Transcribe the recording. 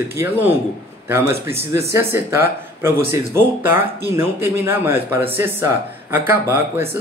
Aqui é longo, tá? Mas precisa se acertar para vocês voltar e não terminar mais, para cessar, acabar com essas.